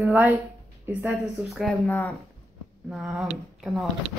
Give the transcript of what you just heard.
Лајк и ставете субскрајб на каналот.